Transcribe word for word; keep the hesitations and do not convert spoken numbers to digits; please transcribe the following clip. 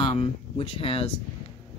Um, which has